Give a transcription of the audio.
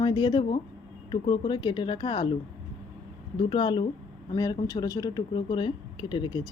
আমি দিয়ে দেবো টুকরো করে কেটে রাখা আলু। দুটো আলু আমি এরকম ছোটো ছোটো টুকরো করে কেটে রেখেছি।